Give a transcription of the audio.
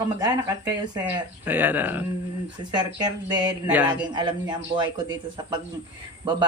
Kamag-anak at kayo, sir. Ayan ah. Si Sir Kerdel, na Yan. laging alam niya ang buhay ko dito sa pagbaba.